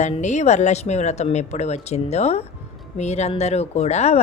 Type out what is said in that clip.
అండి వరలక్ష్మి వ్రతం ఎప్పుడు వచ్చిందో. మీరందరూ కూడా.